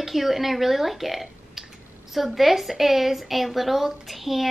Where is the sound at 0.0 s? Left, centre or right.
Centre.